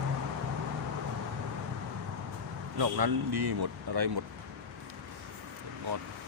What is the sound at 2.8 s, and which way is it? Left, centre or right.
Speech, right.